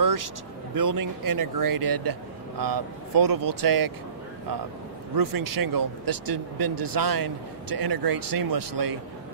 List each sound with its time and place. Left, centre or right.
0.0 s vehicle: right
0.7 s speech: right
5.1 s speech: right